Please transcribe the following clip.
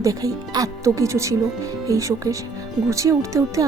দেখাই, এত কিছু ছিল এই শোকেস। গুছিয়ে উঠতে উঠতে।